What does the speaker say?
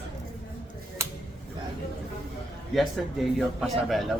Yesterday, your pasarela.